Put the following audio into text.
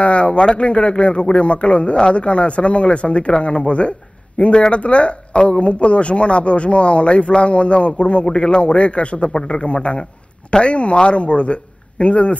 வடக்குலையும் கிழக்குலையும் இருக்கக்கூடிய மக்கள் வந்து அதுக்கான சிரமங்களை சந்திக்கிறாங்கன்னும் போது இந்த இடத்துல அவங்க 30 வருஷமோ 40 வருஷமோ அவங்க லைஃப் லாங் வந்து அவங்க குடும்ப குட்டிகள்லாம் ஒரே கஷ்டத்தை பட்டு இருக்க மாட்டாங்க. டைம் மாறும் பொழுது இந்த